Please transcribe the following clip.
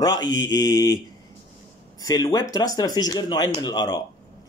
رأيي إيه؟ في ال web trust مفيش غير نوعين من الآراء.